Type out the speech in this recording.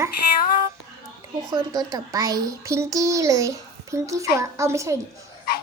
ทุกคนตัวต่อไปพิงกี้เลย พิงกี้ชัวร์เอาไม่ใช่ดิ